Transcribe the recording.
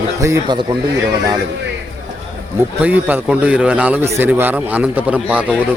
30/11/24 30/11/24 శనివారం అనంతపురం పాత ఊరు.